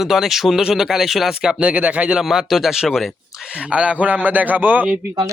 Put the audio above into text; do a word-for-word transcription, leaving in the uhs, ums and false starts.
কিন্তু অনেক সুন্দর সুন্দর কালেকশন আজকে আপনাদেরকে দেখাই দিলাম মাত্র চারশো করে। আর এখন আমরা দেখাবো। V I P.